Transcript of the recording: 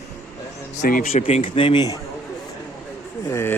Z tymi przepięknymi.